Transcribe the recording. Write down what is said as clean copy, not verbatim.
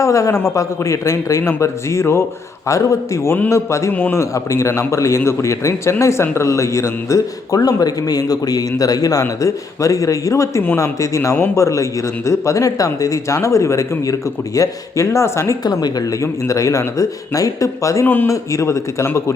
இரண்டாவதாக நம்ம பார்க்கக்கூடிய ட்ரெயின் நம்பர் 06113 அப்படிங்கிற நம்பரில் இயங்கக்கூடிய ட்ரெயின். சென்னை சென்ட்ரலில் இருந்து கொல்லம் வரைக்குமே இயங்கக்கூடிய இந்த ரயிலானது வருகிற 23ஆம் தேதி நவம்பரில் இருந்து 18ஆம் தேதி ஜனவரி வரைக்கும் இருக்கக்கூடிய எல்லா சனிக்கிழமைகள்லையும் இந்த ரயிலானது நைட்டு 11:20க்கு கிளம்பக்கூடிய.